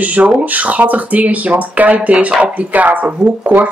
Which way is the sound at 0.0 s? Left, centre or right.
Right.